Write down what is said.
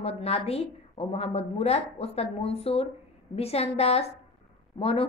নাদির ও মোহাম্মদ মুরাদ, ওস্তাদ মনসুর, বিশান দাস, মনোহর।